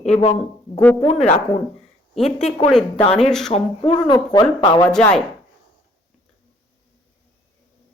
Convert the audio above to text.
এবং গোপন রাখুন। এতে করে দানের সম্পূর্ণ ফল পাওয়া যায়।